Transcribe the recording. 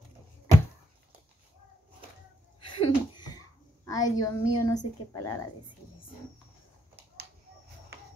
Ay, Dios mío, no sé qué palabra decirles.